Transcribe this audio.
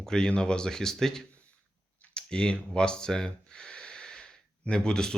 Україна вас захистить, і вас це не буде стосуватися.